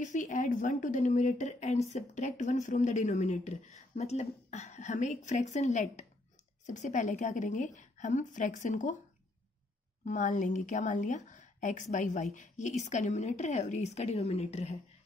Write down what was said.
If we add 1 to the numerator and subtract 1 from the denominator, मतलब हमें एक fraction late, सबसे पहले क्या करेंगे, हम फ्रैक्शन को मान लेंगे। क्या मान लिया, x by Y, ये इसका न्यूमिनेटर है और ये इसका डिनोमिनेटर है।